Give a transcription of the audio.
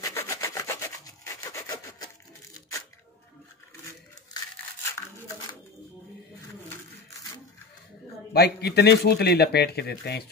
भाई कितनी सूतली लपेट के देते हैं।